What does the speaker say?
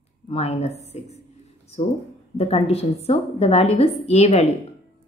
Minus 6. So the condition, so the value is A value.